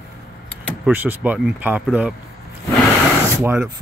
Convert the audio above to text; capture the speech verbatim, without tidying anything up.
Push this button, pop it up, slide it